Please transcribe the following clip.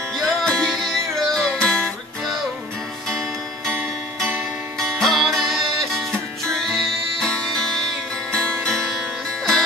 Your heroes for ghosts, hot ashes for trees.